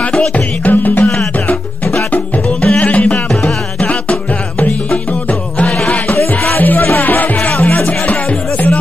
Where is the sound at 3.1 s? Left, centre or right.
Centre.